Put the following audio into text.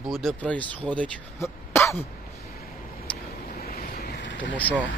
Буде происходить. Тому що.